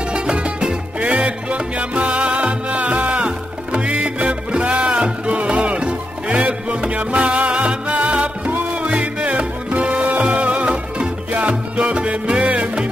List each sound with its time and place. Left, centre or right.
0.1 s music: right
1.0 s salsa music: right
10.3 s music: right